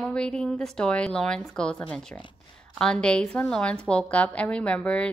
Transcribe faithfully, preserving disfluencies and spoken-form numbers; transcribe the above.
Reading the story Lawrence Goes Adventuring. On days when Lawrence woke up and remembered.